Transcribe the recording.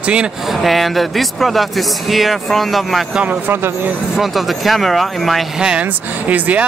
And this product is here in front of the camera in my hands is the